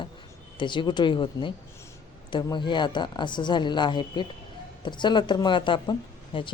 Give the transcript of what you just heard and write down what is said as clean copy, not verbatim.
त्याची गुठळी होत नाही. तर मग हे आता असं झालेलं आहे पीठ. तर चला तर मग आता आपण ह्याचे.